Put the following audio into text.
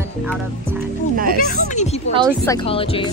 Out of 10. Nice. Look at how many people are How's psychology?